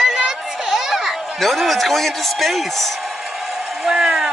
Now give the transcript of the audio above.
No, no, it's going into space. Wow.